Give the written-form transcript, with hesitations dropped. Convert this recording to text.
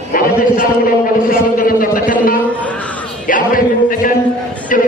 మొదటి స్థానంలో కొనసాగుతున్న జత కన్నా 50 సెకండ్ల.